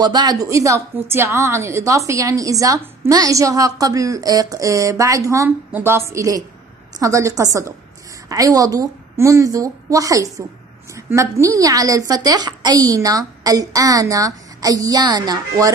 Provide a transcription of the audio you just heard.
وبعد إذا قطعا عن الإضافة، يعني إذا ما إجاها قبل بعدهم مضاف إليه، هذا اللي قصده. عوض، منذ، وحيث. مبنية على الفتح، أين، الآن، أيان.